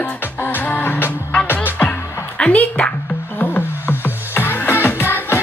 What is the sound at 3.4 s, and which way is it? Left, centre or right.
Music, left.